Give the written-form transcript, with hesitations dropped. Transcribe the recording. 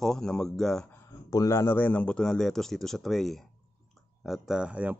Na magpunla na rin ng buto ng lettuce dito sa tray. At ayan.